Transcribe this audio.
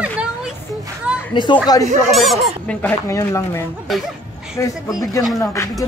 Na, uy, suka. Nisuka, nisuka ba? Men, kahit ngayon lang, men. Please, please, pagbigyan mo na, pagbigyan.